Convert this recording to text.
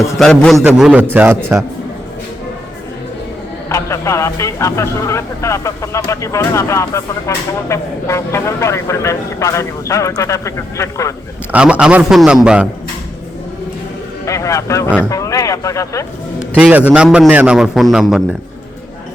তাহলে বলতে ভুল হচ্ছে। আচ্ছা। আচ্ছা স্যার, আপনি আপনার শুরু হয়েছে স্যার, আপনার ফোন নাম্বারটি বলেন, আমরা আপনার ফোনে কথা বলবো আর এরপরে মেসেজটি পাঠিয়ে দিব স্যার, ওই কথা আপনি একটু ডিলিট করে দিবেন। আমার ফোন নাম্বার? হ্যাঁ, আপনার ওখানে ফোন নেই আপনার কাছে? ঠিক আছে, নাম্বার নেন, আমার ফোন নাম্বার নেন।